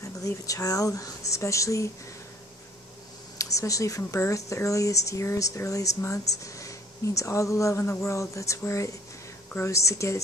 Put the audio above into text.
I believe a child, especially from birth, the earliest years, the earliest months, needs all the love in the world. That's where it grows to get.